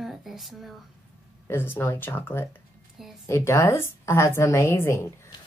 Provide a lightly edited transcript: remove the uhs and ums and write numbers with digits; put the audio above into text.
The smell. Does it smell like chocolate? Yes. It does? That's amazing.